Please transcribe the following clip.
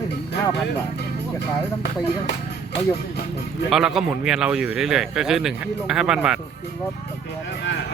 ถึง5,000 บาทจะขายทั้งปีทั้งเขายกหมุนเวียน เพราะเราก็หมุนเวียนเราอยู่เรื่อยๆ ก็คือ1 5,000 บาท คือรถกับตัว